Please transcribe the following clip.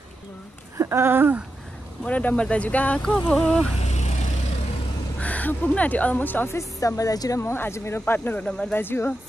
म र डम्बर दाजु गएको हो, पुग्न आँट्यो अलमोस्ट अफिस। डम्बर दाजु र म, आज मेरो पार्टनर हो डम्बर दाजु हो।